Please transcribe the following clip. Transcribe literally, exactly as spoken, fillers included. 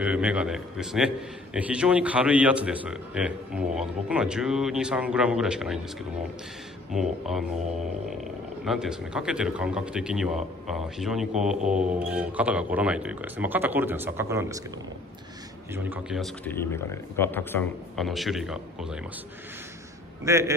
メガネですね。え非常に軽いやつです。えもうあの僕のはじゅうに、さんグラムぐらいしかないんですけども、もうあのー、なんていうんですかね、かけてる感覚的にはあ非常にこう肩が凝らないというかですね、まあ、肩凝るというのは錯覚なんですけども、非常にかけやすくていいメガネがたくさんあの種類がございます。で、